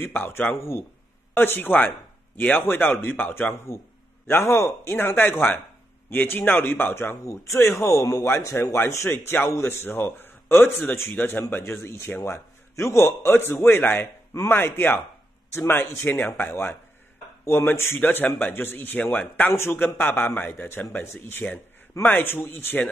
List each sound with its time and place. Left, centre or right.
0.0 s a man's voice: left
7.2 s a man's voice: left
18.0 s a man's voice: left